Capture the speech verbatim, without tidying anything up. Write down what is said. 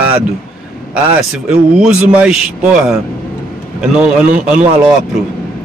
Ah, se eu uso, mas, porra, eu não, eu não, eu não alopro.